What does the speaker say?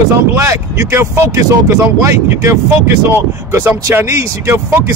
Because I'm black. You can't focus on because I'm white. You can't focus on because I'm Chinese. You can't focus.